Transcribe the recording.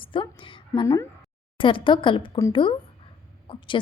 మనం మిక్సర్తో కలుపుకుంటూ కుక్.